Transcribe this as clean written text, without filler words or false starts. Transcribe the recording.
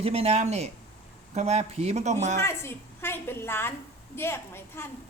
ใช่แม่น้ำนี่ ใช่ไหมผีมันก็ มีมา 50ให้เป็นล้านแยกไหมท่าน